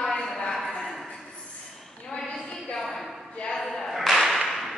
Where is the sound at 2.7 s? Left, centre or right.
Centre.